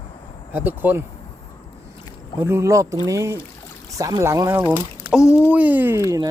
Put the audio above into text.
ครับทุกคน มาดูรอบตรงนี้สามหลังนะครับผมอุ้ยนะ